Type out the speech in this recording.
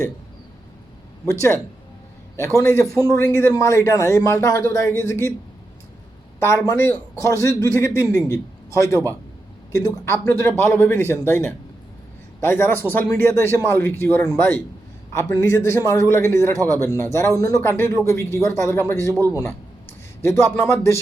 বুঝছেন? এখন এই যে 15 রিঙ্গিতের মাল এটা না, এই মালটা হয়তো দেখা গেছে কি তার মানে খরচ হয়েছে 2 থেকে 3 রিঙ্গিত হয়তো বা, কিন্তু আপনি তো এটা ভালো ভেবে নিছেন, তাই না? তাই যারা সোশ্যাল মিডিয়াতে এসে মাল বিক্রি করেন ভাই, আপনি নিজের দেশের মানুষগুলোকে নিজেরা ঠকাবেন না। যারা অন্যান্য কান্ট্রির লোকে বিক্রি করে তাদেরকে আমরা কিছু বলবো না, যেহেতু আপনি আমার দেশে।